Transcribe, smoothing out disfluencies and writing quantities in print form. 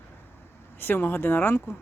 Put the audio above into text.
7 година ранку.